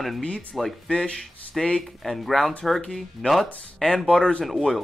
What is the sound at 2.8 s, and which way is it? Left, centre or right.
Speech, left.